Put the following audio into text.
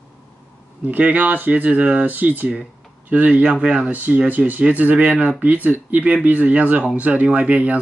你可以看到鞋子的细节，就是一样非常的细，而且鞋子这边呢，鼻子一边鼻子一样是红色，另外一边一样。